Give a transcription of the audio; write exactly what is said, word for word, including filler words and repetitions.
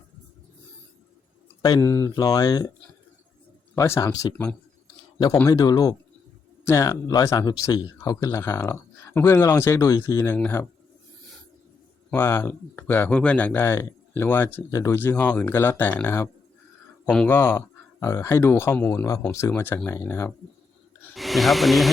เป็นร้อย ร้อยสามสิบมั้ง เดี๋ยวผมให้ดูรูป เนี่ยร้อยสามสิบสี่เขาขึ้นราคาแล้วเพื่อนๆก็ลองเช็คดูอีกทีหนึ่งนะครับ ว่าเผื่อเพื่อนๆอยากได้ หรือว่าจะดูยี่ห้ออื่นก็แล้วแต่นะครับ ผมก็เอ่อให้ดูข้อมูลว่าผมซื้อมาจากไหนนะครับ นะครับวันนี้ให้